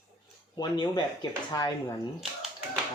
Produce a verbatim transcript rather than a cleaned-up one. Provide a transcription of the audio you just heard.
ม้วนนิ้วแบบเก็บชายเหมือน